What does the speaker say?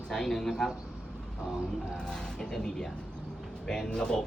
ไซส์หนึ่งนะครับ ของ Keter Media เป็นระบบ